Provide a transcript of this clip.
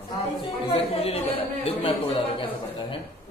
Exact मुझे नहीं पता। देखो मैं आपको बता दूं कैसे पढ़ता है।